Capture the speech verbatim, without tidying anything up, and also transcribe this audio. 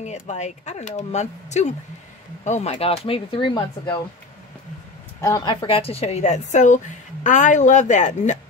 It like, I don't know, a month, two, oh my gosh, maybe three months ago. Um, I forgot to show you that. So I love that.